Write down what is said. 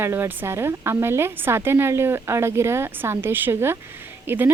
ಅಳವಡ್ಸ್ಯಾರ. ಆಮೇಲೆ ಸಾತೇನಹಳ್ಳಿ ಒಳಗಿರೋ ಶಾಂತೇಶಗ ಇದನ್ನು.